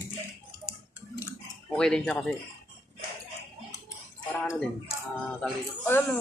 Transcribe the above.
Okay din siya kasi parang ano din, tawag dito. Alam mo,